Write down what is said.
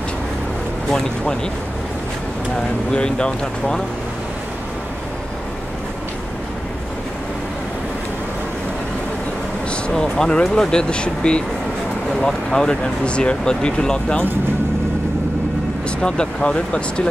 2020, and we're in downtown Toronto. So on a regular day this should be a lot crowded and busier, but due to lockdown it's not that crowded, but still.